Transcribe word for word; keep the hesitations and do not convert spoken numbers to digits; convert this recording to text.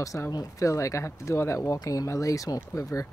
So I won't feel like I have to do all that walking and my legs won't quiver.